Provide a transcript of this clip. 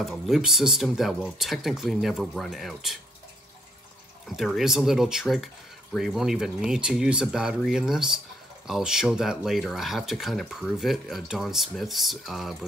A loop system that will technically never run out. There is a little trick where you won't even need to use a battery in this. I'll show that later. I have to kind of prove it. Don Smith's